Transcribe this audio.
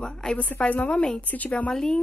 Aí você faz novamente. Se tiver uma linha,